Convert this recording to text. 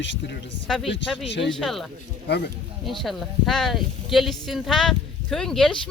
Geliştiririz. Hiç Tabii tabii şey değil. inşallah. Tabii. İnşallah. Ta gelişsin, ta köyün gelişmesi.